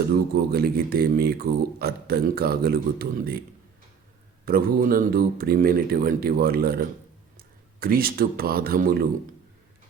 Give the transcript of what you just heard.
చదువుకోగలిగితే మీకు అర్థం కాగలుగుతుంది. ప్రభువునందు ప్రియమైనటువంటి వాళ్ళారా, క్రీస్తు పాదములు.